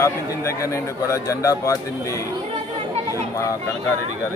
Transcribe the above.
స్థాపించిన దగ్గర నుండి కూడా జెండా పాతింది ఈ మా కనకారెడ్డి గారు.